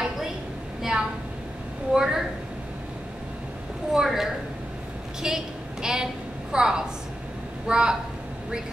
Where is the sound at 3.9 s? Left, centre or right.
Centre.